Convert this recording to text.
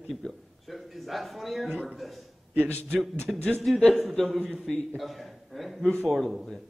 Keep going. So is that funnier or this? Yeah, just do this, but don't move your feet. Okay. Ready? Move forward a little bit.